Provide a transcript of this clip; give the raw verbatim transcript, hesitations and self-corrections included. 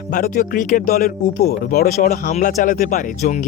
ভারতীয় ক্রিকেট দলের উপর বড়সড় হামলা চালাতে পারে জঙ্গি।